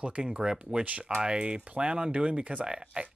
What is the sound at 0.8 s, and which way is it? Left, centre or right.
Speech, right.